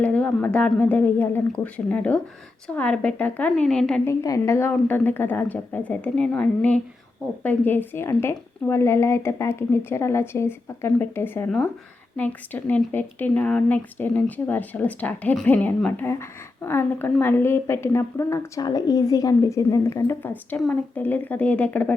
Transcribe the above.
లేదు అమ్మ దాని మీద వెయ్యాలని కూర్చున్నాడు. సో ఆరబెట్టాక నేను ఏంటంటే ఇంకా ఎండగా ఉంటుంది కదా అని చెప్పేసి అయితే నేను అన్నీ ఓపెన్ చేసి, అంటే వాళ్ళు ఎలా అయితే ప్యాకింగ్ ఇచ్చారో అలా చేసి పక్కన పెట్టేశాను. నెక్స్ట్ నేను పెట్టిన నెక్స్ట్ డే నుంచి వర్షాలు స్టార్ట్ అయిపోయినాయి అనమాట. అందుకని మళ్ళీ పెట్టినప్పుడు నాకు చాలా ఈజీగా అనిపించింది. ఎందుకంటే ఫస్ట్ టైం మనకు తెలియదు కదా ఏది ఎక్కడ.